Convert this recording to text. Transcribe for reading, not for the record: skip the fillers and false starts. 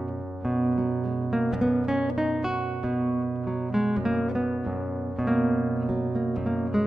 (no speech)